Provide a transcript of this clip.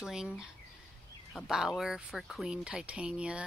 A bower for Queen Titania.